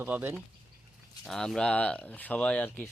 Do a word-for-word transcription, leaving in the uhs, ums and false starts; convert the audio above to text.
পাবেন। আমরা সবাই আর কি।